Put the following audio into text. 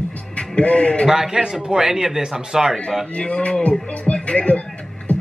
Bro, I can't support any of this. I'm sorry, bro. Yo. Nigga.